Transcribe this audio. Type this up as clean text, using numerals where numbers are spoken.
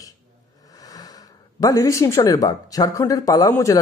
বা লিলি সিম্পসনের বাঘ ঝাড়খণ্ডের পালামো জেলার।